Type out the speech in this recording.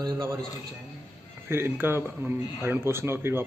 लावारिस बच्चे हैं। फिर इनका भरण पोषण और फिर।